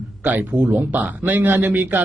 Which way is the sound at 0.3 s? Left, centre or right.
Right.